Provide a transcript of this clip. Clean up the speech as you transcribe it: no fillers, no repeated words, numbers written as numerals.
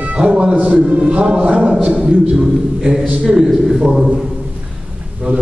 I want you to experience before Brother.